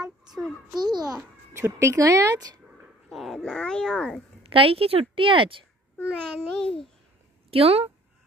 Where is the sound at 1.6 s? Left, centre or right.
Right.